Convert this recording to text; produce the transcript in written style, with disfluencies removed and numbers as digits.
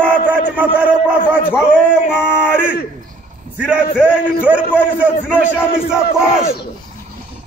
Akati, "Makaropafadzwa, o Mwari, nzira dzenyu dzoruponiso dzinoshamisa kwazvo."